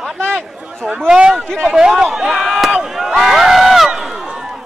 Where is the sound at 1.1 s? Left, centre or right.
Centre.